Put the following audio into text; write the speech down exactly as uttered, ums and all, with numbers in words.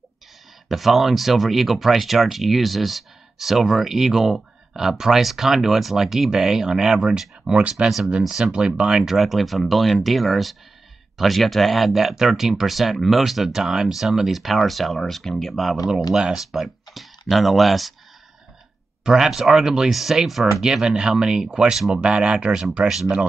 The following Silver Eagle price chart uses Silver Eagle uh, price conduits like eBay, on average more expensive than simply buying directly from bullion dealers. Plus you have to add that thirteen percent most of the time. Some of these power sellers can get by with a little less, but nonetheless, perhaps arguably safer given how many questionable bad actors and precious metals.